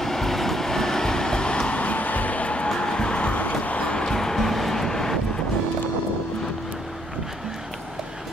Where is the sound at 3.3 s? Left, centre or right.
Left.